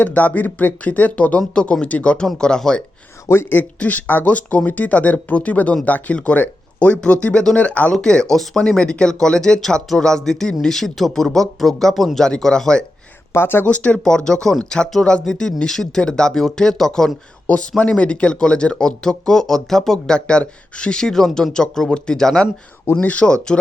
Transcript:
দাবির প্রেক্ষিতে তদন্ত কমিটি গঠন করা হয়। ওই 31 আগস্ট কমিটি তাদের প্রতিবেদন দাখিল করে। ওই প্রতিবেদনের আলোকে ওসমানী মেডিকেল কলেজে ছাত্র রাজনীতি নিষিদ্ধপূর্বক প্রজ্ঞাপন জারি করা হয়। 5 আগস্টের পর যখন ছাত্র রাজনীতি নিষিদ্ধের দাবি ওঠে, তখন ওসমানী মেডিকেল কলেজের অধ্যক্ষ অধ্যাপক ডাক্তার শিশির রঞ্জন চক্রবর্তী জানান, 1994।